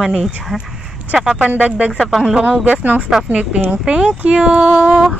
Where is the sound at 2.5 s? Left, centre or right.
Right.